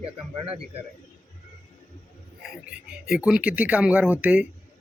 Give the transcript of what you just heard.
या कामगारांना अधिकार आहे. एकूण किती कामगार होते?